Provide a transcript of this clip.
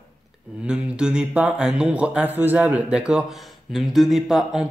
Ne me donnez pas un nombre infaisable, d'accord? Ne me donnez pas en